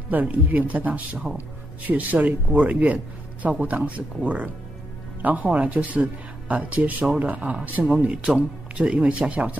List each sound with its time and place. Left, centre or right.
0.1 s speech: right